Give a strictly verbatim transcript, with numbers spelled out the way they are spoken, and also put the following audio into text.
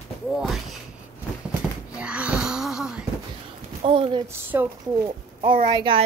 What? Yeah. Oh, that's so cool. Alright, guys.